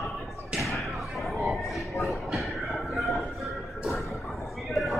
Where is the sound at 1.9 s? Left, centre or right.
Centre.